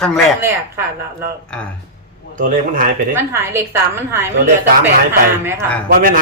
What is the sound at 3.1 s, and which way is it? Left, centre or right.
A woman's voice, centre.